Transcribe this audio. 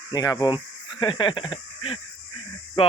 นี่ครับผม ก็